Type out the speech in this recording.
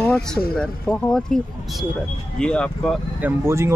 बहुत सुंदर, बहुत ही खूबसूरत। ये आपका एम्बोजिंग।